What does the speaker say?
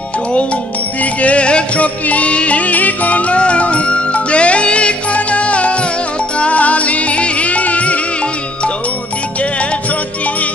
চৌদিকে সখী গণ দেই কর তালি। চৌদিকে সখী।